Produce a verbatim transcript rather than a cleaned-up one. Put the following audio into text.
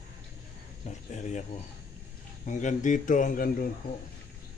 Lot area ko. Hanggang dito, hanggang doon po.